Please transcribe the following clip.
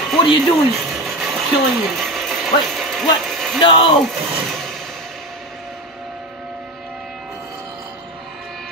What are you doing? Killing me. Wait, what? No!